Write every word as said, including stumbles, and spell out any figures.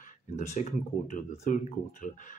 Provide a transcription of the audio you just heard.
In the second quarter, the third quarter.